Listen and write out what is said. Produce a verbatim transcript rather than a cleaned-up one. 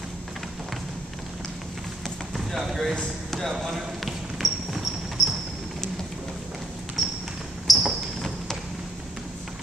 Good job, Grace. Good job, Hunter.